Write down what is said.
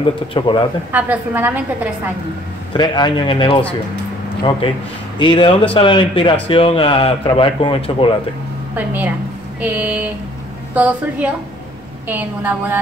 Estos chocolates? Aproximadamente 3 años. 3 años en el negocio. Ok. ¿Y de dónde sale la inspiración a trabajar con el chocolate? Pues mira, todo surgió en una boda.